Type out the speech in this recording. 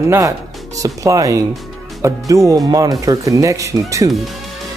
Not supplying a dual monitor connection to.